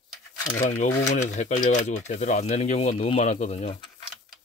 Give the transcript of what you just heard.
항상 이 부분에서 헷갈려 가지고 제대로 안 내는 경우가 너무 많았거든요.